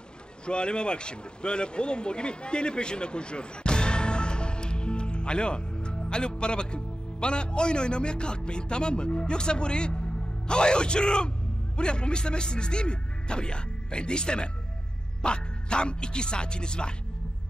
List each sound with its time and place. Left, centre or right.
0.5 s speech: left